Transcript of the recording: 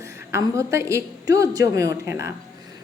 আম ভর্তা একটুও জমে ওঠে না।